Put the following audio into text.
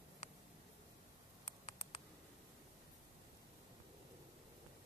(no speech)